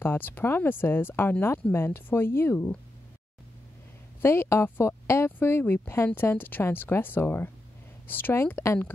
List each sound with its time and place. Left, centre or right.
0.0 s speech: left
4.2 s speech: left